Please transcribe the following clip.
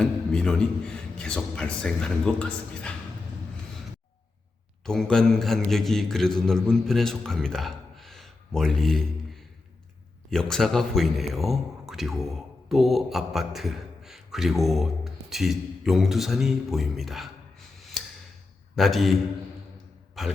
민원이 계속 발생하는 것 같습니다. 동간 간격이 그래도 넓은 편에 속합니다. 멀리 역사가 보이네요. 그리고 또 아파트, 그리고 뒤 용두산이 보입니다. 날이